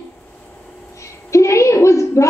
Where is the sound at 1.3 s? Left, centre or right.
Left.